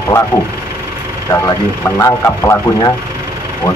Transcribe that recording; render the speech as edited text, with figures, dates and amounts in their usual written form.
Pelaku. Sekali lagi menangkap pelakunya.